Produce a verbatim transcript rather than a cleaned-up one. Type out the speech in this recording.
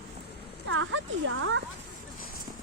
Ya hadi ya.